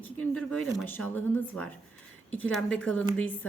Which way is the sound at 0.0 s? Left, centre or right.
Centre.